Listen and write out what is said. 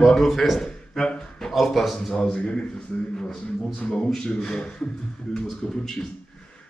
War nur fest. Ja. Aufpassen zu Hause, gell? Nicht, dass da irgendwas im Wohnzimmer rumsteht oder irgendwas kaputt schießt.